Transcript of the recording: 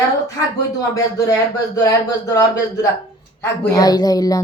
আর থাকবোই তোমার বেশ ধরে, এর বেশ ধরে, এর বেশ ধরে, আর বেশ ধরে থাকবোই। লা ইলাহা ইল্লা।